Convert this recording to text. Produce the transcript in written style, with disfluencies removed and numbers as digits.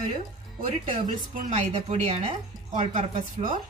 ഒരു table spoon മൈദപ്പൊടിയാണ്, all purpose floor.